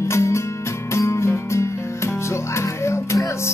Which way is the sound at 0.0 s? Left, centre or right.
Left.